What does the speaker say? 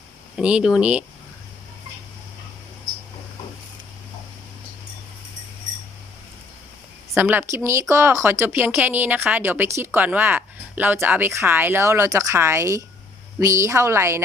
อันนี้ดูนี้ สำหรับคลิปนี้ก็ขอจบเพียงแค่นี้นะคะ เดี๋ยวไปคิดก่อนว่าเราจะเอาไปขายแล้วเราจะขาย หวีเท่าไหร่